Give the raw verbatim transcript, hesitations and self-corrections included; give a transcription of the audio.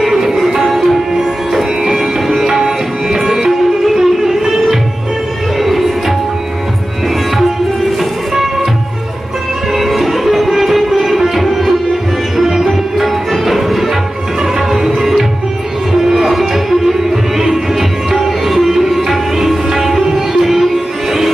(no speech)